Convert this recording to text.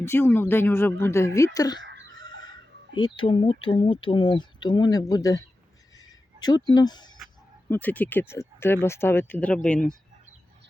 Бджіл, ну, вдень вже буде вітер. І тому не буде чутно. Ну, це тільки треба ставити драбину.